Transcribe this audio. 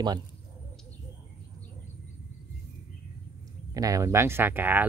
Mình. Cái này là mình bán xa cạ.